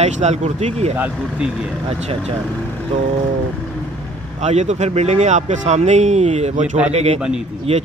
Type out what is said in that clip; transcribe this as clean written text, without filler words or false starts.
लाल कुर्ती की है? लाल कुर्ती की है। अच्छा, तो ये तो फिर बिल्डिंगें आपके सामने ही वो छोड़ के गए बनी थी। ये।